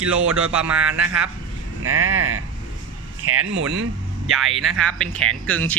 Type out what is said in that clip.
กิโลโดยประมาณนะครับนะ แขนหมุนใหญ่นะครับ เป็นแขนกึ่ง